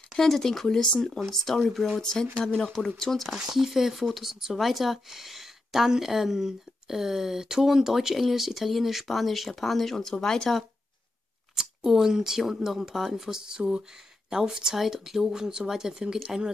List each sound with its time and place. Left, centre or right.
0.1 s speech: centre
3.3 s speech: centre
11.5 s speech: centre